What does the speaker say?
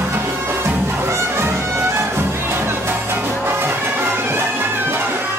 (no speech)